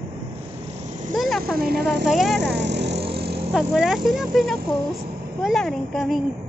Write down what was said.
Doon lang kami nababayaran. Pag wala silang pinapost, wala rin kaming